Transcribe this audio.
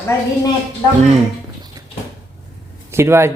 ใบบินเน็ตดอก คิดว่า